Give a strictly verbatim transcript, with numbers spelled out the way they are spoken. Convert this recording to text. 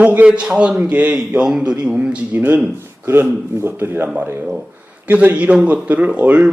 지옥의 차원계의 영들이 움직이는 그런 것들이란 말이에요. 그래서 이런 것들을 얼.